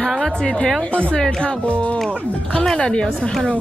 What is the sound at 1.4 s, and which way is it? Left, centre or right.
Speech, left.